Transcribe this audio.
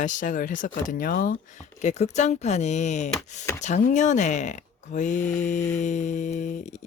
시작을 했었거든요. 이게 극장판이 작년에 거의